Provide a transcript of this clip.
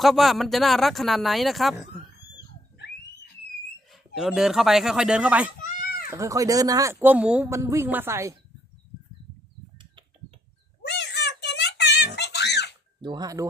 ครับว่ามันจะน่ารักขนาดไหนนะครับ เดี๋ยวเราเดินเข้าไปค่อยๆเดินเข้าไป ค่อยๆเดินนะฮะกลัวหมูมันวิ่งมาใส่ วิ่งออกจากหน้าต่างไป ดูฮะดู